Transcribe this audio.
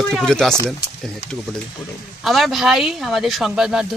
পুজোতে আসলেন, একটু বলে দিন। আমার ভাই আমাদের সংবাদ মাধ্যম।